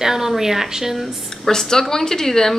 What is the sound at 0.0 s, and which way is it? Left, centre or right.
Speech, centre.